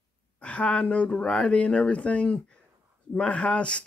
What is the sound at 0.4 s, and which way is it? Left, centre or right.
Speech, left.